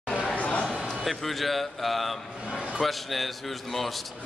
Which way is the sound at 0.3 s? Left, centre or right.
Left.